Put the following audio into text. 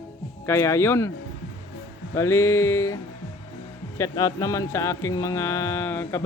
Kaya yun. Bali, shout out naman sa aking mga